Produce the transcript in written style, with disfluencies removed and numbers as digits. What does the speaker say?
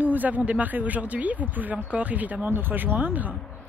Nous avons démarré aujourd'hui, vous pouvez encore évidemment nous rejoindre.